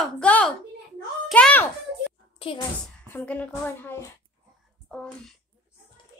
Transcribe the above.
Go. Count. Okay, guys, I'm gonna go and hide.